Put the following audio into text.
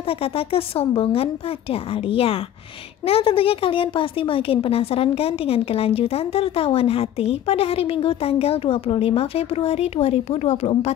Kata-kata kesombongan pada Alia. Nah, tentunya kalian pasti makin penasaran kan dengan kelanjutan Tertawan Hati pada hari Minggu tanggal 25 Februari 2024.